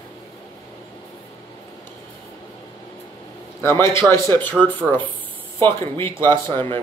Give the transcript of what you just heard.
Now my triceps hurt for a fucking week last time I